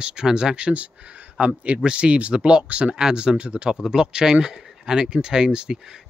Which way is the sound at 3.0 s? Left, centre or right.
Centre.